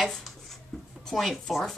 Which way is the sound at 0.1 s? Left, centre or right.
Centre.